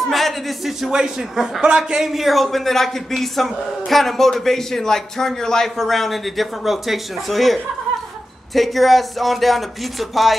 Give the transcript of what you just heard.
Mad at this situation, but I came here hoping that I could be some kind of motivation, like turn your life around into different rotations. So here, take your ass on down to Pizza Pie.